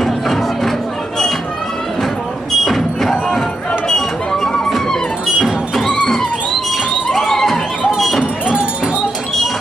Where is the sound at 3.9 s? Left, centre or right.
Centre.